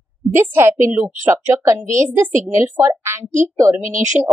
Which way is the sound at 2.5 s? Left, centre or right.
Right.